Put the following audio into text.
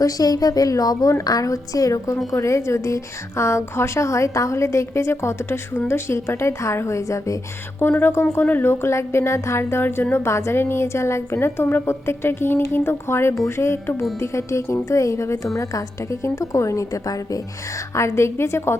তো সেইভাবে লবণ আর হচ্ছে এরকম করে যদি ঘষা হয় তাহলে দেখবে যে কতটা সুন্দর শিল্পাটায় ধার হয়ে যাবে। কোনো রকম কোনো লোক লাগবে না ধার দেওয়ার জন্য, বাজারে নিয়ে যাওয়া লাগবে না। তোমরা প্রত্যেকটা গৃহিণী কিন্তু ঘরে বসে একটু বুদ্ধি খাটিয়ে কিন্তু এইভাবে তোমরা কাজটাকে কিন্তু করে নিতে পারবে। আর দেখবে যে কত